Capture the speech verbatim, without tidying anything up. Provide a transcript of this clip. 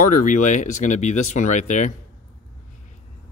Starter relay is gonna be this one right there.